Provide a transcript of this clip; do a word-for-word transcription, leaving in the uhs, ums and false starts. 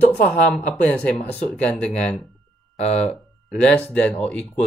Untuk faham apa yang saya maksudkan dengan uh, less than or equal.